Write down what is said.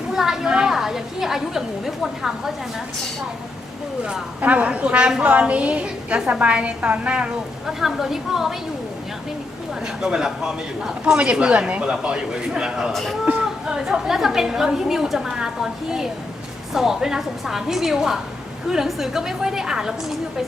ธุระเยอะอะอย่างที่อายุอย่างหนูไม่ควรทำเข้าใจไหม เบื่อ ทำตอนนี้จะสบายในตอนหน้าลูก เราทำโดยที่พ่อไม่อยู่เนี้ยไม่มีเพื่อนอะ ก็เวลาพ่อไม่อยู่ พ่อไม่ใช่เพื่อนไง เวลาพ่ออยู่ไม่มีธุระอะไร แล้วจะเป็นแล้วพี่วิวจะมาตอนที่ สอบด้วยนะสงสารพี่วิวอ่ะ คือหนังสือก็ไม่ค่อยได้อ่านแล้วพรุ่งนี้พี่วิวไป